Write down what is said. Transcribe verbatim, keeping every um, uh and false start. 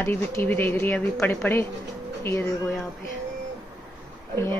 भी टीवी देख रही है अभी पड़े पड़े। ये देखो यहाँ पे ये।